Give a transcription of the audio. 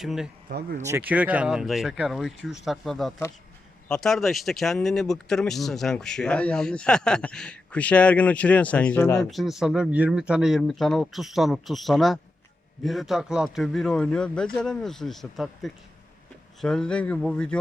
Şimdi Tabii o çeker çekiyor kendini dayı. abi, Çeker. O 2-3 takla da atar. Atar da işte kendini bıktırmışsın sen kuşu ya. Ben yanlış yaptım. Kuşu her gün uçuruyorsun sen Yücel abi. Kuşların hepsini salıyorum. 20 tane 20 tane 30 tane 30 tane. Biri takla atıyor, biri oynuyor. Beceremiyorsun işte, taktik. Söylediğim gibi bu video.